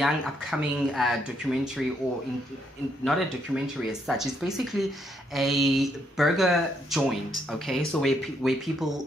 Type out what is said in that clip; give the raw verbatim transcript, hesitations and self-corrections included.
Young upcoming uh, documentary, or in, in, not a documentary as such. It's basically a burger joint, okay? So where, pe- where people